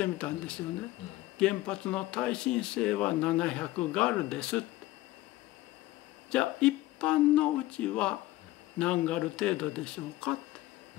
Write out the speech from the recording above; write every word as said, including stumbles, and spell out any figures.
みたんですよね。原発の耐震性はななひゃくガルです。じゃあ一般のうちは何ガル程度でしょうかって。